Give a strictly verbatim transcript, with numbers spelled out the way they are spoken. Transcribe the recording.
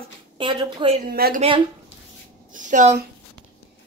Andrew Plays Mega Man. So.